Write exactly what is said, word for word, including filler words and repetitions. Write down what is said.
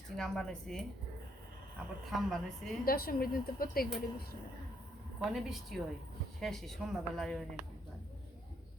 নাম বানাইছি, আবার থাম বানাইছি। দশমীর দিন তো প্রত্যেকবারই বৃষ্টি হয়। কনে বৃষ্টি হয়, শেষে সন্ধ্যাবেলায় হয় একবার।